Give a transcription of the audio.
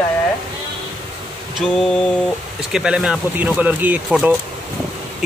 आया है जो इसके पहले मैं आपको तीनों कलर की एक फ़ोटो।